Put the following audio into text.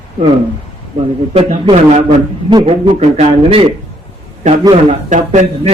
เออ บัดนี้ก็ไปจับอยู่หั่นล่ะ บัดมีหกอยู่กลางๆ ก็เลยจับอยู่หั่นล่ะ จับใส่กันเ